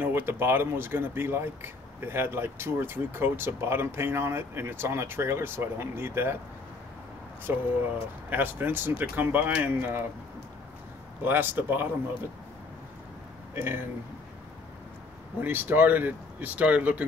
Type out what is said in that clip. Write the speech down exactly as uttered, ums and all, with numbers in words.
Know what the bottom was gonna be like. It had like two or three coats of bottom paint on it, and it's on a trailer, so I don't need that. So uh, asked Vincent to come by and uh, blast the bottom of it. And when he started it, it started looking